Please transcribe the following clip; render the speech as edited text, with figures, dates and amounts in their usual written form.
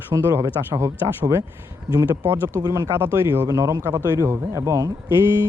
সুন্দর হবে, চাষ হবে, জমিতে পর্যাপ্ত পরিমাণ কাদা তৈরি হবে, নরম কাদা তৈরি হবে। এবং এই